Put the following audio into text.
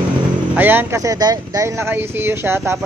Ayan, kasi dahil naka-ECU siya, tapos